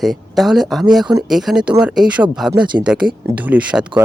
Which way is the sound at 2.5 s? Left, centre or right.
Centre.